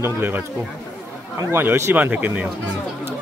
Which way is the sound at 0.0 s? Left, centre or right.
Right.